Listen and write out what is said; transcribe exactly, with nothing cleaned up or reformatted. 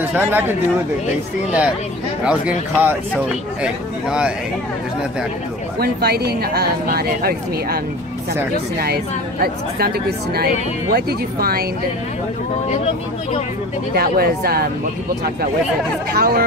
There's nothing I can do. They, they seen that I was getting caught, so hey, you know, I, hey, there's nothing I can do about it. When fighting uh, Mata, oh, excuse me, um, Santa Cruz tonight, uh, Santa Cruz tonight, what did you find that was um, what people talked about? Was it his power?